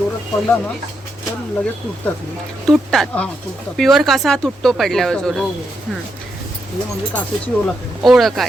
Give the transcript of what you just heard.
जोरात पडला ना तर लगेच तुटतात हे. तुटतात. हा, तुटतात. प्युअर कासा हा तुटतो पडल्यावर जोरात. हो. हे म्हणजे कासेची ओळख आहे. ओळख आहे.